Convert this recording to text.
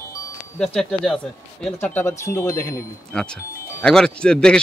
বেশ চারটা যে আছে এখানে চারটা বাদ সুন্দর করে দেখে নিবি। আচ্ছা, একবার দেখে।